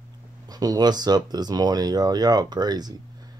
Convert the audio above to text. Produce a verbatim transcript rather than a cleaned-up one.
What's up this morning, y'all? Y'all crazy.